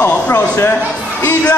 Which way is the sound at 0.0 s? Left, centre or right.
Left.